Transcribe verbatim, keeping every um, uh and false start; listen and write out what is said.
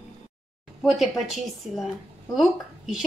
Вот я почистила лук. И